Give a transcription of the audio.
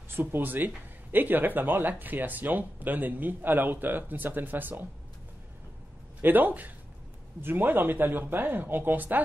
S'opposer, et qui aurait finalement la création d'un ennemi à la hauteur, d'une certaine façon. Et donc, du moins dans Métal urbain, on constate